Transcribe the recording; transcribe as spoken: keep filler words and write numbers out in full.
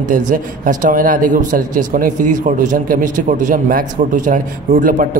తెలిసే కష్టమైన అదే గ్రూప్ సెలెక్ట్ చేసుకొని ఫిజిక్స్ కో ట్యూషన్, కెమిస్ట్రీ కో ట్యూషన్, మ్యాథ్స్ కో ట్యూషన్ అని రూట్లో పట్టు.